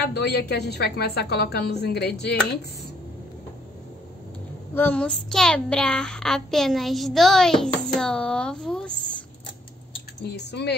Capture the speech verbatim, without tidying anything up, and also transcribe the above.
E aqui a gente vai começar colocando os ingredientes. Vamos quebrar apenas dois ovos. Isso mesmo.